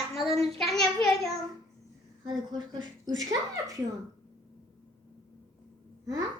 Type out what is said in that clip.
Yapmadan üçgen yapıyorum. Hadi koş koş. Üçgen mi yapıyorsun? Ha?